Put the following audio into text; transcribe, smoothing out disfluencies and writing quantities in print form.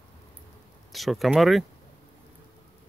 Что, комары?